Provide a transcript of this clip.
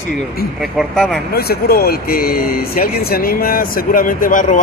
Y recortaban. No, y seguro el que si alguien se anima, seguramente va a robar.